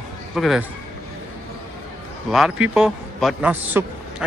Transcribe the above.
Look at this. A lot of people, but not soup.